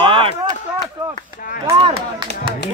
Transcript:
4।